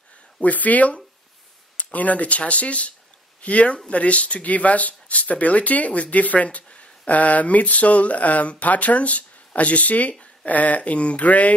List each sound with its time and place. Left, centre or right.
0.4 s speech: left